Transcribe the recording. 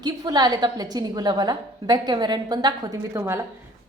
की फुलं आलेत आपल्या चिनी गुलाबाला. बॅक कॅमेऱ्याने पण दाखवते मी तुम्हाला.